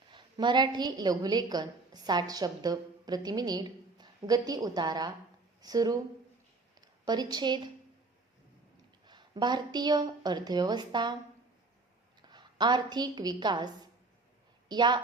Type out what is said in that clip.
मराठी लघुलेखन 60 शब्द प्रति मिनिट, गती उतारा सुरू. परिच्छेद. भारतीय अर्थव्यवस्था, आर्थिक विकास या.